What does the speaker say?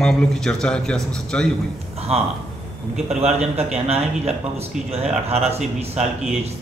मामलों की चर्चा है, क्या इसमें सच्चाई हुई? हाँ, उनके परिवारजन का कहना है कि लगभग उसकी जो है 18 से 20 साल की एज।